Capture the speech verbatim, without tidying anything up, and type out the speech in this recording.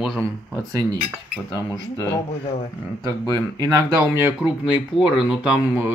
Можем оценить, потому что Ну, пробуй давай. Как бы иногда у меня крупные поры, но там.